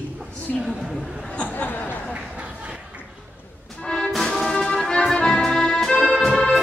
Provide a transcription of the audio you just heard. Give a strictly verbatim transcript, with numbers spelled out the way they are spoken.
S'il vous plaît.